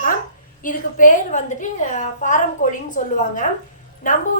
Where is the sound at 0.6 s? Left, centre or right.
Left.